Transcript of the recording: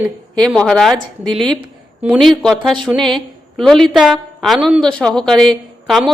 হে মহারাজ দিলীপ, মুনির কথা শুনে ললিতা আনন্দ সহকারে কাম।